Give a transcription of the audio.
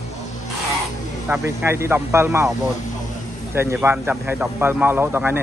តាំងពីថ្ងៃទី17មកបងចេញអីវ៉ាន់ចាប់ថ្ងៃ17មករហូតដល់ថ្ងៃនេះ។